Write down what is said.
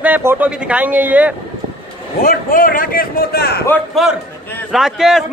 में फोटो भी दिखाएंगे ये। Vote for Rakesh Mohta, vote for Rakesh.